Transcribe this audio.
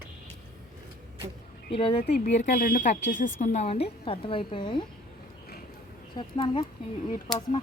ఈరోజైతే ఈ బీరకాయలు రెండు కట్ చేసేసుకుందామండి, పెద్దవైపోయాయి. చెప్తున్నానుగా వీటి కోసమే.